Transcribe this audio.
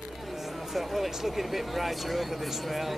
I thought, well, it's looking a bit brighter over this way.